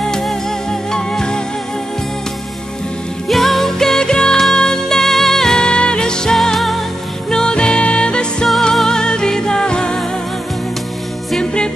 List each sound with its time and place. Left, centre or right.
0.0 s music: centre
3.3 s music: centre
6.3 s music: centre